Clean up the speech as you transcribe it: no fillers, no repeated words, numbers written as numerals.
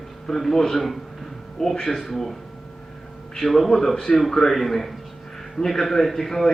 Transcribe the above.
Предложим обществу пчеловодов всей Украины некоторые технологии.